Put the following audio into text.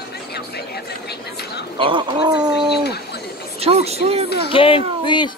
Uh-oh! Choke slam to Game freeze.